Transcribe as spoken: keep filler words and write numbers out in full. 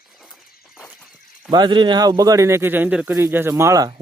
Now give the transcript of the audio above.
બાજરીને હાવ બગાડી નાખી છે, અંદર કરી જશે માળા.